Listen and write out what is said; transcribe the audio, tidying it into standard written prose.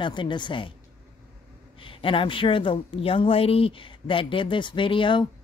Nothing to say. And I'm sure the young lady that did this video